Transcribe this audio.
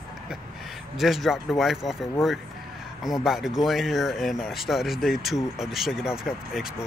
Just dropped the wife off at work. I'm about to go in here and start this day two of the Shake It Off Health Expo.